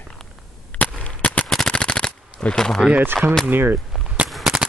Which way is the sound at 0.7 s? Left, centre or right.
Left.